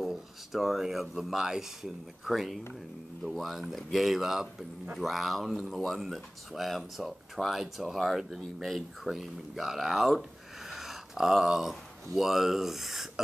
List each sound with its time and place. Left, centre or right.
0.0 s speech: centre
10.7 s a sound: centre
12.2 s speech: centre